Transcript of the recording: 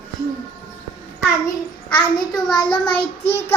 आणि तुम्हाला माहिती आहे का?